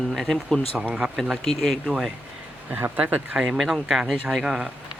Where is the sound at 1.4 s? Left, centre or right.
Centre.